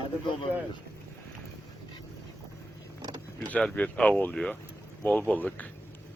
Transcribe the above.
Güzel bir av oluyor. Bol balık.